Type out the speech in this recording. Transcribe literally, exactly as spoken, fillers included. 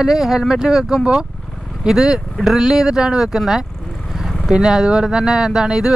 ഹെൽമെറ്റിൽ വെക്കുമ്പോൾ ഇത് ഡ്രില്ല് ചെയ്തിട്ടാണ് വെക്കുന്നത്. പിന്നെ അതുപോലെ തന്നെ എന്താണ് ഇത്.